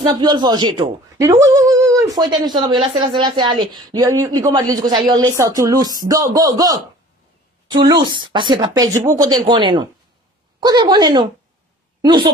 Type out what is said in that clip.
Nan pye w, l fè w jete w. Li di, wi, wi, wi, wi, wi, foye tenis lan nan pye w, lase, lase, lase, ale. Li kòmande, li di konsa, your laces are too loose. Go, go, go! Too loose. Paske l pa pèdi pou w, kote l konnen nou? Kote l konnen nou? Nou son.